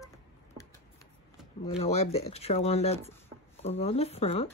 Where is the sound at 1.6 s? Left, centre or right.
Centre.